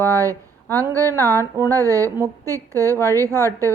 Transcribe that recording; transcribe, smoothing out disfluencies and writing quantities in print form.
அங்கு நான் உனது முக்திக்கு வழிகாட்டுவேன்.